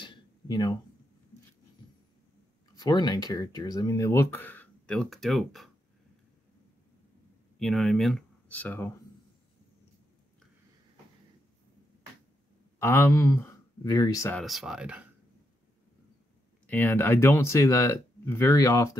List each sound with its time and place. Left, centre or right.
0.0 s a sound: centre
2.7 s speech: centre
7.5 s speech: centre
12.7 s speech: centre
14.4 s speech: centre
16.6 s speech: centre